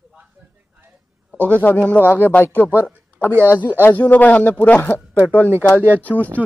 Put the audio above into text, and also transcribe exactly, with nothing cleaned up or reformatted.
Okay so अभी हम लोग आ गए बाइक के ऊपर। अभी as you as you know भाई हमने पूरा पेट्रोल निकाल दिया, चूस चूस।